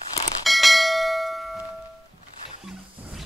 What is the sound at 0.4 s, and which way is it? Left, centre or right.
Bell, centre.